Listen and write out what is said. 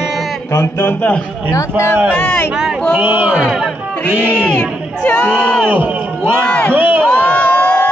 Countdown ta. In 5, 4, 3, 2, 1, go!